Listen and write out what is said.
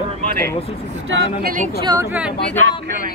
Stop killing children with our money.